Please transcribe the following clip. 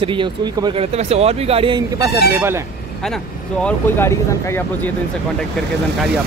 है उसको भी कवर कर लेते हैं। वैसे और भी गाड़ियाँ इनके पास अवेलेबल हैं, है ना। तो और कोई गाड़ी की जानकारी आपको चाहिए तो इनसे कॉन्टैक्ट करके जानकारी आप।